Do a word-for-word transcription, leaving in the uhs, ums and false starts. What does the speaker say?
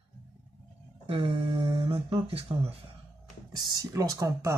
Euh, maintenant, qu'est-ce qu'on va faire? Si, lorsqu'on parle